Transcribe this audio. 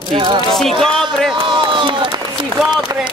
Si copre.